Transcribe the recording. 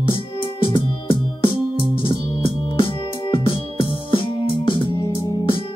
(no speech)